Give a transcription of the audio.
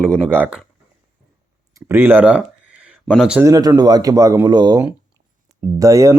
కలుగునుగాక. ప్రియులారా, మనం చదివినటువంటి వాక్య భాగములో దయను